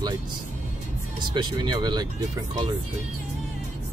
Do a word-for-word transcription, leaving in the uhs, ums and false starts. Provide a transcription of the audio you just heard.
Lights, especially when you have like different colors, right?